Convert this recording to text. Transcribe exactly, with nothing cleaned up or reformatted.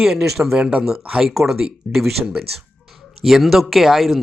അന്വേഷണം വേണ്ടെന്ന് ഹൈക്കോടതി ഡിവിഷൻ ബെഞ്ച്. എന്തൊക്കെയായിരുന്നു?